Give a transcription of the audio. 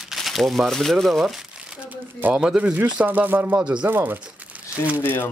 O mermileri de var. Ahmet'e biz 100 tane daha mermi alacağız değil mi Ahmet? Şimdi.